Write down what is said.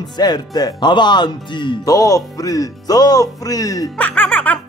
Inserte. Avanti! Soffri! Soffri!